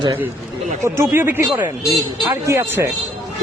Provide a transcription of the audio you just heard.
ও টুপিও বিক্রি করেন? আর কি আছে?